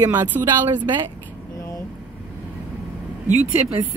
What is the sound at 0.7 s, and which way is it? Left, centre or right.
Speech, right.